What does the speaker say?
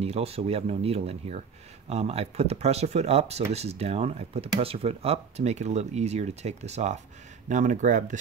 Needle, so we have no needle in here. I've put the presser foot up, so this is down. I've put the presser foot up to make it a little easier to take this off. Now I'm going to grab the